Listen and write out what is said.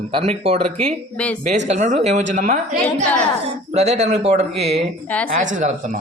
Turmeric పౌడర్కి base కలిపినప్పుడు ఏమొచ్చిందమ్మా? ఇప్పుడు అదే టర్మరిక్ పౌడర్కి యాసిడ్ కలుపుతున్నాం.